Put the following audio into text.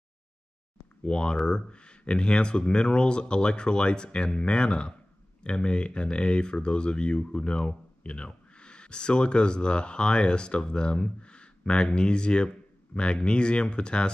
Water, enhanced with minerals, electrolytes, and mana. M-A-N-A, for those of you who know, you know. Silica is the highest of them. Magnesium, potassium,